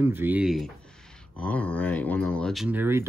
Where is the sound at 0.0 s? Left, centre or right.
Centre.